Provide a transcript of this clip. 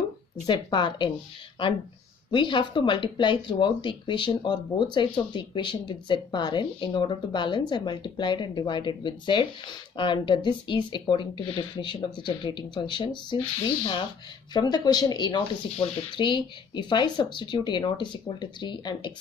Z power n, and we have to multiply throughout the equation or both sides of the equation with z power n. In order to balance, I multiplied and divided with z, and this is according to the definition of the generating function. Since we have from the question a naught is equal to 3, if I substitute a naught is equal to 3 and x